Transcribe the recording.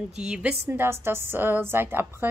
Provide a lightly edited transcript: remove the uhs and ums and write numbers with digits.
Die wissen das, dass seit April